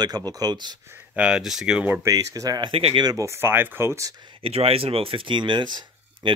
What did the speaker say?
A couple of coats just to give it more base, because I think I gave it about 5 coats. It dries in about 15 minutes.